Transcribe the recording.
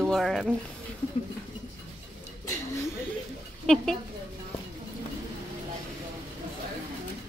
Lauren.